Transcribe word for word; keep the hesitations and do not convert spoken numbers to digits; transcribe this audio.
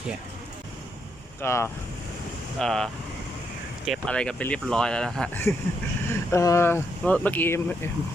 เนี่ย ก็ เอ่อ เก็บอะไรกันไปเรียบร้อยแล้วนะฮะ เออเมื่อเมื่อกี้